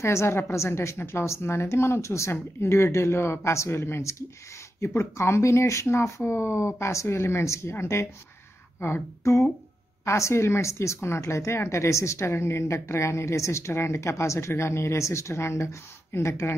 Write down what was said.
Phasor representation ఎట్లా వస్తుంది అనేది మనం చూసాం ఇండివిజువల్ ప్యాసివ్ ఎలిమెంట్స్కి. ఇప్పుడు combination of passive ఎలిమెంట్స్కి అంటే two passive elements తీసుకున్నట్లయితే, అంటే resistor and inductor కానీ, resistor and capacitor కానీ, resistor and inductor.